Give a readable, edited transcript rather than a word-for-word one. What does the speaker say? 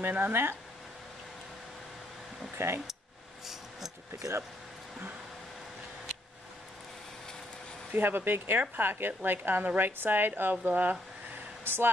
In on that. Okay, I can pick it up. If you have a big air pocket, like on the right side of the slot.